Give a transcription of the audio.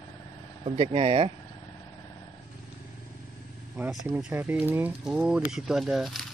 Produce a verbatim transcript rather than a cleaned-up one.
Objeknya ya. Masih mencari ini. Oh, di situ ada.